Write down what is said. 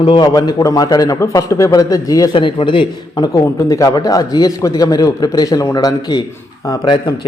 అవన్నీ కూడా మాట్లాడినప్పుడు ఫస్ట్ పేపర్ అయితే జిఎస్ అనేటువంటిది మనకు ఉంటుంది కాబట్టి ఆ జిఎస్ కొద్దిగా మీరు ప్రిపరేషన్లో ఉండడానికి ప్రయత్నం.